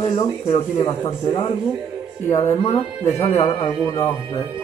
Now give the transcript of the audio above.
Pelo, que lo tiene bastante largo y además le sale algunos.